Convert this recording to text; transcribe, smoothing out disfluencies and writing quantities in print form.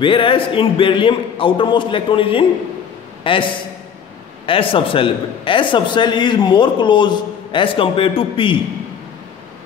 Whereas in beryllium outermost electron is in S subshell. S subshell is more close as compared to P.